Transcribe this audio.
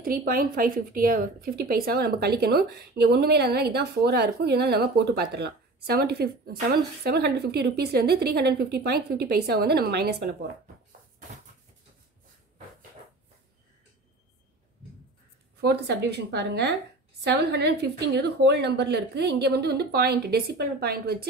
3.550 50 பைசாவை நம்ம கழிக்கணும். இங்கே ஒன்றுமே இல்லாதனால இதுதான் 4ஆக இருக்கும். இதனால் நம்ம போட்டு பார்த்துடலாம். 750 ருபீஸ்லேருந்து 350.50 பைசா வந்து நம்ம மைனஸ் பண்ண போகிறோம். ஃபோர்த்து சப்டிவிஷன் பாருங்கள். 750ங்கிறது ஹோல் நம்பரில் இருக்குது. இங்கே வந்து point decimal point வச்சு.